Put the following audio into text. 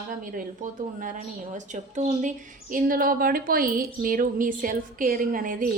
మీరు వెళ్ళిపోతూ ఉన్నారని యూనివర్స్ చెప్తూ ఉంది. ఇందులో పడిపోయి మీరు మీ సెల్ఫ్ కేరింగ్ అనేది.